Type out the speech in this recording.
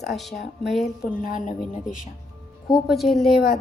आशा, मिळेल पुन्हा नवीन दिशा. खूप झेलले.